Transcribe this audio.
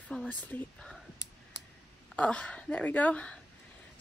Fall asleep. Oh, there we go.